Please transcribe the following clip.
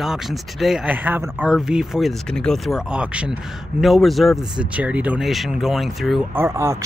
Auctions. Today I have an RV for you that's going to go through our auction. No reserve. This is a charity donation going through our auction.